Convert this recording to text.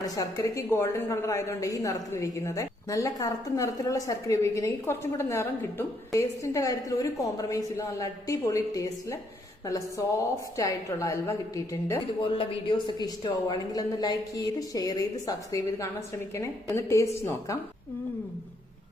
ശർക്കരയ്ക്ക് golden colour ആയതുകൊണ്ട് ഈ നിറത്തിലിരിക്കുന്നത്. നല്ല കറുത്ത നിറത്തിലുള്ള ശർക്കര ഉപയോഗിക്കുന്നെങ്കിൽ കുറച്ചും കൂടെ നിറം കിട്ടും. ടേസ്റ്റിന്റെ കാര്യത്തിൽ ഒരു കോംപ്രമൈസ് ഇല്ല. നല്ല അടിപൊളി ടേസ്റ്റിൽ നല്ല സോഫ്റ്റ് ആയിട്ടുള്ള ഹൽവ കിട്ടിയിട്ടുണ്ട്. ഇതുപോലുള്ള വീഡിയോസ് ഒക്കെ ഇഷ്ടമാവുകയാണെങ്കിൽ ഒന്ന് ലൈക്ക് ചെയ്ത് ഷെയർ ചെയ്ത് സബ്സ്ക്രൈബ് ചെയ്ത് കാണാൻ ശ്രമിക്കണേ. ഒന്ന് ടേസ്റ്റ് നോക്കാം.